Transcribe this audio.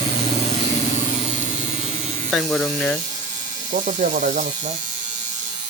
Time করুন না। কত টাকা পাঠায় জানোস না?